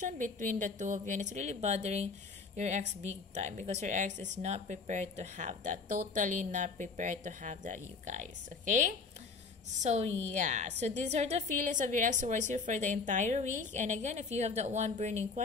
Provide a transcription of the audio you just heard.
Between the two of you, and it's really bothering your ex big time because your ex is not prepared to have that. Totally not prepared to have that, you guys. Okay? So yeah, so these are the feelings of your ex towards you for the entire week. And again, if you have that one burning question,